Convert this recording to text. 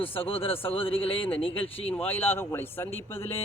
சகோதர சகோதரிகளே, இந்த நிகழ்ச்சியின் வாயிலாக உங்களை சந்திப்பதிலே.